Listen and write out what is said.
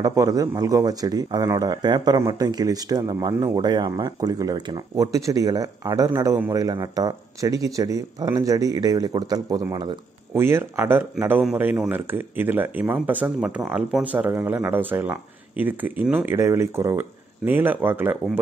நடப்போகிறது மல்கோவா செடி. அதனோட பேப்பரை மட்டும் கிழிச்சிட்டு அந்த மண்ணு உடையாமல் குழிக்குள்ளே வைக்கணும். ஒட்டு செடிகளை அடர் நடவு முறையில் நட்டால் செடிக்கு செடி 15 அடி இடைவெளி கொடுத்தால் போதுமானது. உயர் அடர் நடவு முறைன்னு ஒன்று இருக்குது. இதில் இமாம் பசந்த் மற்றும் அல்போன்சா ரகங்களை நடவு செய்யலாம். இதுக்கு இன்னும் இடைவெளி குறைவு. நீல வாக்கில் 9